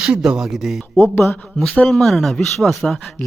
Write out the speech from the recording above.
ನಿಷಿದ್ಧವಾಗಿದೆ. ಒಬ್ಬ ಮುಸಲ್ಮಾನನ ವಿಶ್ವಾಸ.